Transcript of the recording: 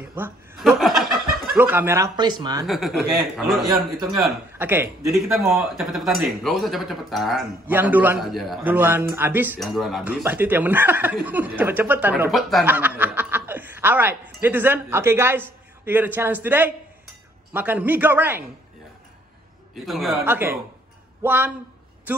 Wah, lu kamera please, man. Oke, lu Yon, hitung Yon. Oke. Jadi kita mau cepet-cepetan, Ding. Gak usah cepet-cepetan. Makan Yang duluan biasa aja. Duluan habis, Yang duluan habis. Berarti itu yang menang. Cepet-cepetan dong. Cepet-cepetan namanya. Alright, netizen. Okay guys, we got a challenge today. Makan mie goreng. Ya. Hitung Yon. Oke. Hitung. One,